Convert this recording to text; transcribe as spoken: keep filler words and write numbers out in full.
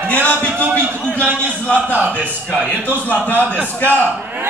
Měla by to být údajně zlatá deska. Je to zlatá deska?